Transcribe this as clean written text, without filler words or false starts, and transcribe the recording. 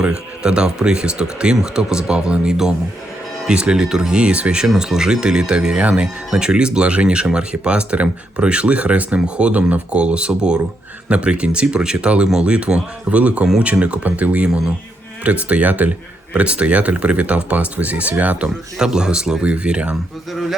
Та дав прихисток тим, хто позбавлений дому. Після літургії священнослужителі та віряни на чолі з блаженнішим архіпастирем пройшли хресним ходом навколо собору. Наприкінці прочитали молитву великомученику Пантелеймону. Предстоятель привітав паству зі святом та благословив вірян.